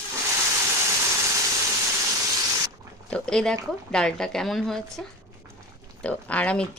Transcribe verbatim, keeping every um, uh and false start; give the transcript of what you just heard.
তো এই দেখো ডালটা কেমন হয়েছে। তো আর আমি।